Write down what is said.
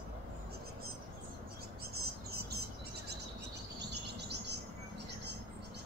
(no speech)